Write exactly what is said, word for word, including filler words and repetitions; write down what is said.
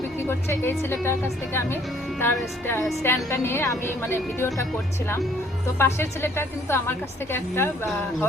বিক্রি করছে। এই ছেলেটার কাছ থেকে আমি তার স্ট্যান্ডটা নিয়ে আমি মানে ভিডিওটা করছিলাম। তো পাশের ছেলেটা কিন্তু আমার কাছ থেকে একটা।